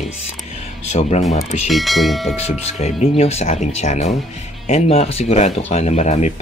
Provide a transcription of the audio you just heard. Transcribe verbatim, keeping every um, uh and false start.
Sobrang ma-appreciate ko yung pag-subscribe ninyo sa ating channel and makakasigurado ka na marami.